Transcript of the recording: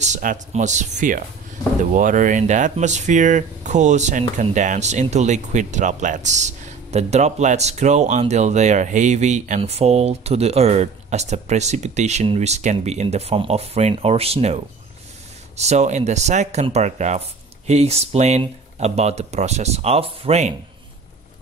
Atmosphere. The water in the atmosphere cools and condenses into liquid droplets. The droplets grow until they are heavy and fall to the earth as the precipitation, which can be in the form of rain or snow. So in the second paragraph, he explained about the process of rain.